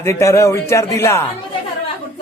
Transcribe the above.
आधी ठरव, विचार दिला.